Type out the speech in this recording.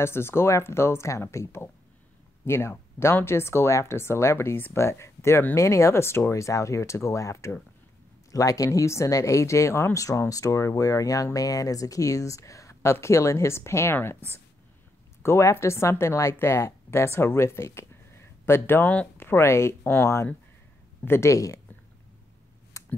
Justice, go after those kind of people. You know, don't just go after celebrities, but there are many other stories out here to go after. Like in Houston, that A.J. Armstrong story where a young man is accused of killing his parents. Go after something like that. That's horrific. But don't prey on the dead.